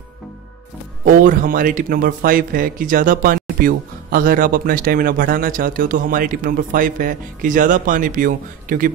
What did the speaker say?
और हमारी tip number 5 है कि ज़्यादा पानी पियो। अगर आप अपना स्टेमिना बढ़ाना चाहते हो तो हमारी टिप नंबर 5 है कि ज़्यादा पानी पियो, क्योंकि।